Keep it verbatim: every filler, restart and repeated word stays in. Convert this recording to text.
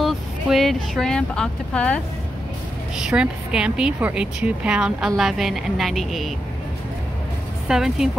Squid, shrimp, octopus, shrimp scampi for a two pound, eleven ninety-eight. seventeen.